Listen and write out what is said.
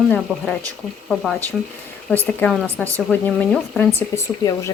Або гречку. Побачимо. Ось таке у нас на сьогодні меню. В принципі, суп я вже